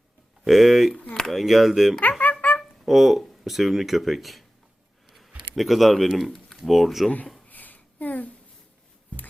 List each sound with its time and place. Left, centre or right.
0.4 s speech: centre
2.0 s music: left
2.8 s speech: centre
5.0 s a sound: centre
5.5 s speech: centre
7.5 s a sound: left